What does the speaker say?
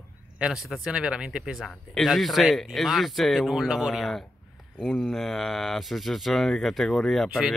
È una situazione veramente pesante. Dal 3 di marzo che non lavoriamo. Un'associazione di categoria per gli